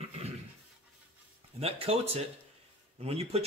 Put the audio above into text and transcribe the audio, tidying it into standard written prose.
And that coats it. And when you put